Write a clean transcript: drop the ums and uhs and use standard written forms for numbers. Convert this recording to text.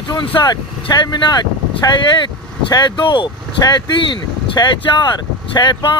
59 6 minute 6 1 6 2 6 3 6 4 6 5।